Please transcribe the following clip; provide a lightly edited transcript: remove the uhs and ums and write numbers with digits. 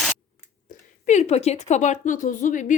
Bir paket kabartma tozu ve bir